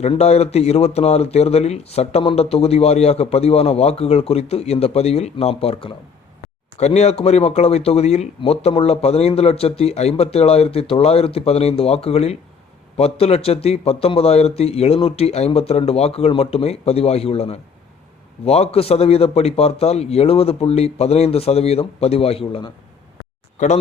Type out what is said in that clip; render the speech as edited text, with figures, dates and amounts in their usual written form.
2024 தேர்தலில் சட்டமன்ற தொகுதி வாரியாக பதிவான வாக்குகள் குறித்து இந்த பதிவில் நாம் பார்க்கலாம். கன்னியாகுமரி மக்களவைத் தொகுதியில் மொத்தமுள்ள 15,57,915 வாக்குகளில் 10,19,752 வாக்குகள் மட்டுமே பதிவாகியுள்ளன. வாக்கு சதவீதப்படி பார்த்தால் 70.15% பதிவாகியுள்ளன. கடந்த